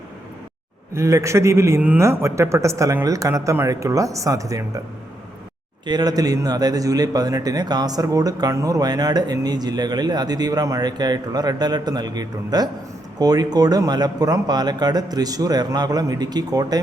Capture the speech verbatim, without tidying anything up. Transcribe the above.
ലക്ഷദ്വീപിൽ ഇന്ന് ഒറ്റപ്പെട്ട സ്ഥലങ്ങളിൽ കനത്ത മഴയ്ക്കുള്ള സാധ്യതയുണ്ട്. കേരളത്തിൽ ഇന്ന്, അതായത് ജൂലൈ പതിനെട്ടിന് കാസർഗോഡ്, കണ്ണൂർ, വയനാട് എന്നീ ജില്ലകളിൽ അതിതീവ്ര മഴയ്ക്കായിട്ടുള്ള റെഡ് അലർട്ട് നൽകിയിട്ടുണ്ട്. കോഴിക്കോട്, മലപ്പുറം, പാലക്കാട്, തൃശ്ശൂർ, എറണാകുളം, ഇടുക്കി, കോട്ടയം.